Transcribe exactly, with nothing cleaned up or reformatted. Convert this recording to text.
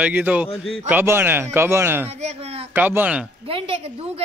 आएगी तो कब आना है, कब आना है, कब आना है? घंटे के दो।